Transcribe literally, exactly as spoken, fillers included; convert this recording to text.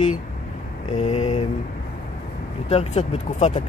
יותר קצת בתקופת